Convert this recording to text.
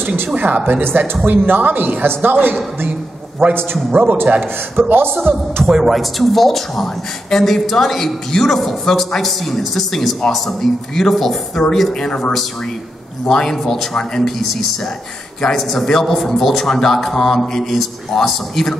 Interesting to happen is that Toynami has not only the rights to Robotech, but also the toy rights to Voltron. And they've done a beautiful, folks, I've seen this. This thing is awesome. The beautiful 30th anniversary Lion Voltron NPC set. Guys, it's available from Voltron.com. It is awesome. Even